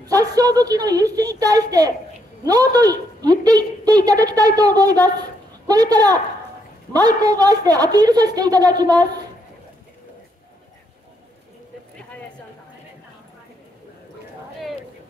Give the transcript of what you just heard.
殺傷武器の輸出に対してノーと言っていっていただきたいと思います。これからマイクを回してアピールさせていただきます。